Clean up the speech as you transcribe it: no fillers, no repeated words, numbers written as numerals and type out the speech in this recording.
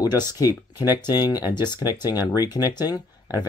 We'll just keep connecting and disconnecting and reconnecting. And if